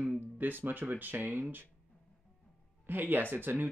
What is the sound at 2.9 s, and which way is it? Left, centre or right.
Speech, right.